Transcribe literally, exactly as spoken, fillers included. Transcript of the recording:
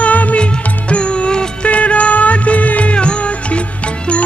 আমি ডুবতে রাজি আছি।